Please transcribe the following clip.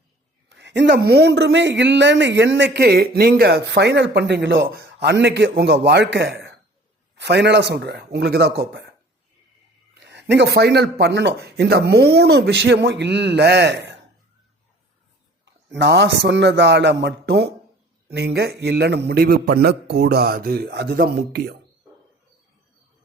இந்த மூன்றுமே இல்லைன்னு என்னைக்கு நீங்கள் ஃபைனல் பண்ணுறீங்களோ அன்னைக்கு உங்கள் வாழ்க்கை ஃபைனலாக சொல்கிறேன், உங்களுக்கு தான் கோப்பை. நீங்கள் ஃபைனல் பண்ணணும். இந்த மூணு விஷயமும் இல்லை, நான் சொன்னதால் மட்டும் நீங்கள் இல்லைன்னு முடிவு பண்ணக்கூடாது. அதுதான் முக்கியம்.